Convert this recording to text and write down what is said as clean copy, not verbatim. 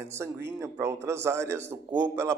Sanguínea para outras áreas do corpo, ela